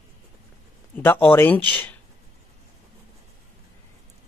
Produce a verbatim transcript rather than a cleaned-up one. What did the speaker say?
The orange.